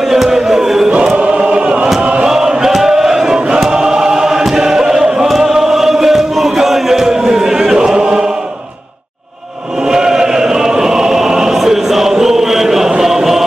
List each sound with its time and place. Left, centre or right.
0.1 s music: centre
1.1 s choir: right
2.2 s choir: centre
9.8 s choir: centre